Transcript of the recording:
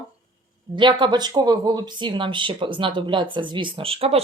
Для кабачкових голубців нам ще знадобляться, звісно ж, кабачки.